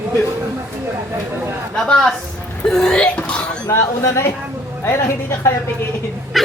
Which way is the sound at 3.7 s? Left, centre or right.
Left.